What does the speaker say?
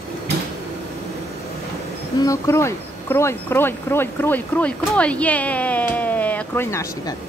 Ну, кроль, кроль, кроль, кроль, кроль, кроль, кроль, е-е-е! Кроль наш, ребят.